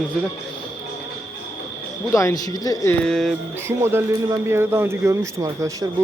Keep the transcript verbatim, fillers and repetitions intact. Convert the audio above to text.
Üzere. Bu da aynı şekilde e, şu modellerini ben bir yerde daha önce görmüştüm arkadaşlar. Bu.